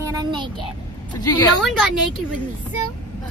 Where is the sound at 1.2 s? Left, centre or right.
Centre.